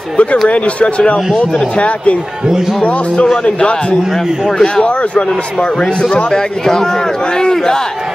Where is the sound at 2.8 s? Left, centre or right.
Left.